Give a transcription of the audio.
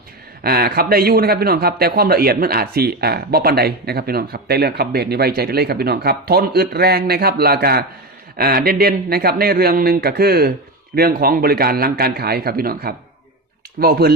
ขับได้อยู่นะครับพี่น้องครับแต่ความละเอียดมันอาจสิบ่ปานใดนะครับพี่น้องครับแต่เรื่องขับเบสนี่ไว้ใจได้เลยครับพี่น้องครับทนอึดแรงนะครับราคา เด่นๆนะครับในเรื่องหนึ่งก็คือเรื่องของบริการหลังการขายครับพี่น้องครับ เว้าเพิ่น